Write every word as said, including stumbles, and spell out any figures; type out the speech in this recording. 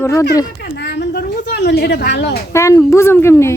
রোদ্রে। না, আমার ঘর ওজন হলে এটা ভালো। এখন বুঝুম কেমনি?